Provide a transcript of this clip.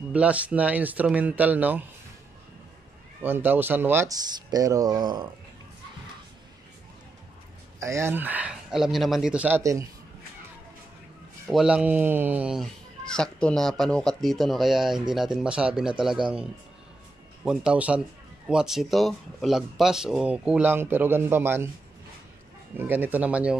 Blast na instrumental, no? 1000 watts, pero ayan, alam niyo naman dito sa atin, walang sakto na panukat dito, no? Kaya hindi natin masabi na talagang 1000 watts ito, o lagpas o kulang, pero ganun pa man, ganito naman yung